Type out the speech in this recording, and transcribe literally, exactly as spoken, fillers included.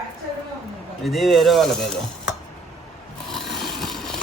ఇది వేరే వాళ్ళకి.